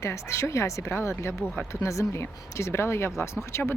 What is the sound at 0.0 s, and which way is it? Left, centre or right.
Speech, left.